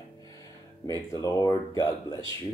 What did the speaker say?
May the Lord God bless you.